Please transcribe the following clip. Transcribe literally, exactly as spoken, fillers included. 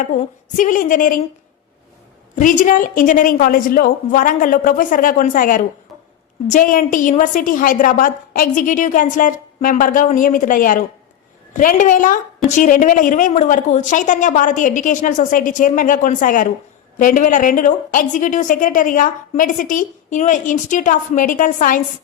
వరకు civil engineering regional engineering కాలేజీలో వరంగల్లో ప్రొఫెసర్గా కొనసాగారు. J N T university Hyderabad executive councillor మెంబర్గా నియమితులయ్యారు. రెండు వేల నుంచి రెండు వేల ఇరవై మూడు వరకు చైతన్య భారతి ఎడ్యుకేషనల్ సొసైటీ చైర్మన్గా కొనసాగారు. రెండు వేల రెండులో ఎగ్జిక్యూటివ్ సెక్రటరీగా Medicity Institute of Medical Science.